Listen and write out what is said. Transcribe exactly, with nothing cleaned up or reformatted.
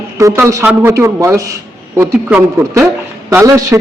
Total ষাট বছর বয়স অতিক্রম করতে, তাহলে সে।